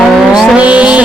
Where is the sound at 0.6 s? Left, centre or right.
Right.